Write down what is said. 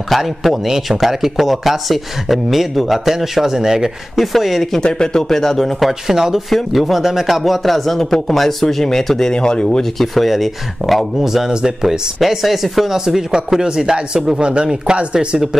Um cara imponente, um cara que colocasse medo até no Schwarzenegger, e foi ele que interpretou o Predador no corte final do filme. E o Van Damme acabou atrasando um pouco mais o surgimento dele em Hollywood, que foi ali alguns anos depois. E é isso aí, esse foi o nosso vídeo com a curiosidade sobre o Van Damme quase ter sido o